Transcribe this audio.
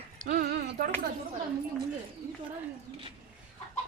ம் ம் தொடக்கூடாது, தொடக்கூடாது. முள்ளு முள்ளு. இது தொடாதீங்க.